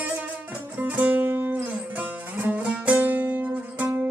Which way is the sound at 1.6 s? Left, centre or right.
Right.